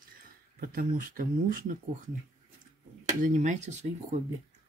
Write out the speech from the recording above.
Потому что муж на кухне занимается своим хобби.